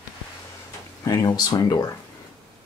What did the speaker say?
Manual swing door.